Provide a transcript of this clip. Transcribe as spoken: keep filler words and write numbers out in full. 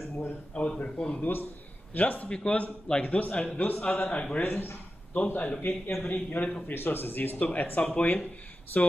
Will outperform those just because like those those other algorithms don't allocate every unit of resources. They stop at some point. So.